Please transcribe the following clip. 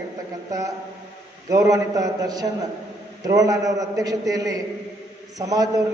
ಇರ್ತಕ್ಕಂಥ ಗೌರವಾನ್ವಿತ ದರ್ಶನ್ ದ್ರೋಣನವರ ಅಧ್ಯಕ್ಷತೆಯಲ್ಲಿ ಸಮಾಜದವರು.